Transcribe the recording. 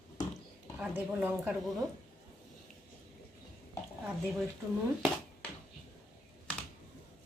আর দেবো লঙ্কার গুঁড়ো, আর দেবো একটু নুন।